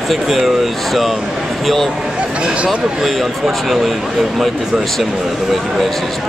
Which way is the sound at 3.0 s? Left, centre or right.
Centre.